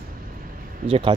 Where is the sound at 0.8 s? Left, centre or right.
Right.